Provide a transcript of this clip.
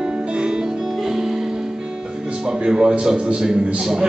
I think this might be a right up to singing this song.